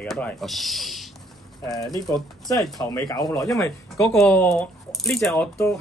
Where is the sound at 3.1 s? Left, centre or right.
Centre.